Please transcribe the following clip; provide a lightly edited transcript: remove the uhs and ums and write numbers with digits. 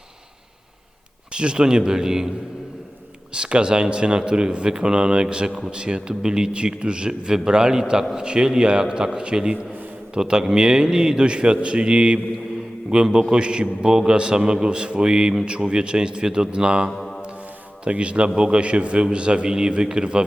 Przecież to nie byli skazańcy, na których wykonano egzekucję. To byli ci, którzy wybrali, tak chcieli, a jak tak chcieli, to tak mieli i doświadczyli głębokości Boga samego w swoim człowieczeństwie do dna. Tak iż dla Boga się wyłzawili, wykrwawili.